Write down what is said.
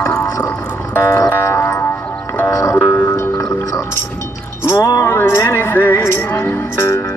More than anything.